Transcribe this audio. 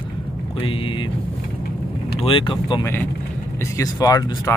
कोई 2-1 हफ्तों में इसकी असफाल्ट भी स्टार्ट।